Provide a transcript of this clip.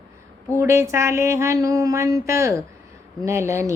पुढे चाले हनुमंत. नल.